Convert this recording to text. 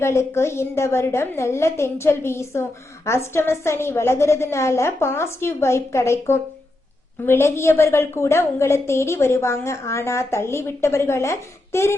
இந்த வருடம் நல்ல தென்றல் வீசும். அஷ்டம சனி விலகிறதுனால பாசிட்டிவ் வைப் கிடைக்கும். விலகியவர்கள் கூட உங்களை தேடி வருவாங்க. ஆனா தள்ளி விட்டவர்களை திரும்பி